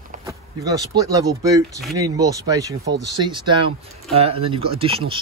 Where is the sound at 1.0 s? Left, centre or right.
Centre.